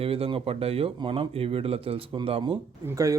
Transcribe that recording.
ఏ విధంగా పడ్డాయో మనం ఈ వీడియోలో తెలుసుకుందాము. ఇంకా.